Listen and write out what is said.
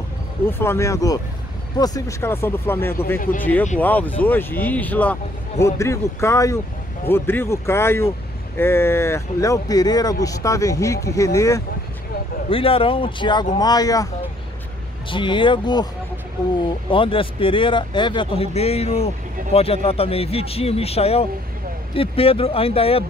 O Flamengo, possível escalação do Flamengo vem com o Diego Alves hoje, Isla, Rodrigo Caio, Léo Pereira, Gustavo Henrique, Renê, Willian Arão, Thiago Maia, Diego, o Andreas Pereira, Everton Ribeiro, pode entrar também Vitinho, Michael e Pedro ainda é.